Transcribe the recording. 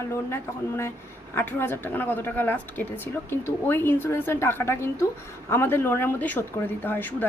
Loan নেয় তখন মনে হয় 18,000 টাকা না কত টাকা লাস্ট কেটেছিল, কিন্তু ওই ইন্স্যুরেন্সের টাকাটা কিন্তু আমাদের লোনের মধ্যে শোধ করে দিতে হয় সুদ।